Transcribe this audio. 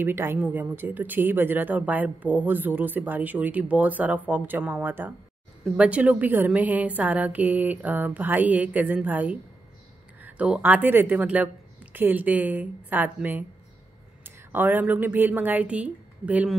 भी टाइम हो गया मुझे, तो 6 ही बज रहा था और बाहर बहुत ज़ोरों से बारिश हो रही थी, बहुत सारा फॉग जमा हुआ था। बच्चे लोग भी घर में हैं, सारा के भाई है, कज़न भाई, तो आते रहते, मतलब खेलते साथ में। और हम लोग ने भेल मंगाई थी, भेल।